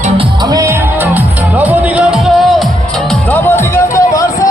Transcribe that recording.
আমি নবদিগন্ত, নবদিগন্ত।